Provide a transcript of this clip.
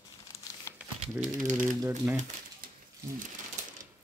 Read that name.